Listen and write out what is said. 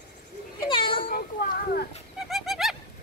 Hello. Koala.